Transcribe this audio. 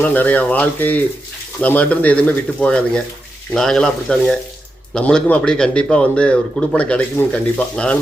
நிறையா வாழ்க்கை நம்மகிட்ட இருந்து எதுவுமே விட்டு போகாதுங்க. நாங்களாம் அப்படித்தானுங்க. நம்மளுக்கும் அப்படியே கண்டிப்பாக வந்து ஒரு குடுப்பனை கிடைக்கணும் கண்டிப்பாக. நான்.